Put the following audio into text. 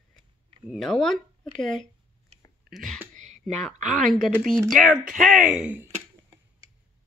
No one? Okay. Now I'm gonna be their king.